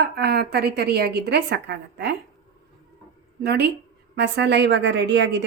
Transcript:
ತರಿ ತರಿಯಾಗಿದ್ದರೆ ಸಾಕಾಗತ್ತೆ. ನೋಡಿ, ಮಸಾಲೆ ಇವಾಗ ರೆಡಿಯಾಗಿದೆ.